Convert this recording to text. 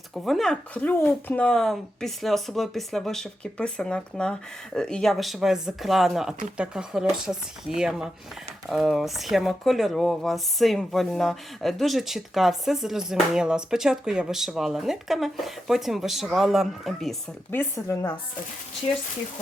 Вона крупна, особливо після вишивки писанок я вишиваю з екрану, а тут така хороша схема, схема кольорова, символьна, дуже чітка, все зрозуміло. Спочатку я вишивала нитками, потім вишивала бісер. Бісер у нас чешський.